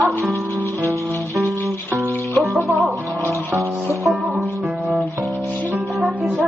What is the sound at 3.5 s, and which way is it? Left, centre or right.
Music, right.